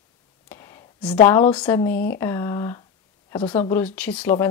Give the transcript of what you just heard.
Zdálo se mi, já to snad budu číst.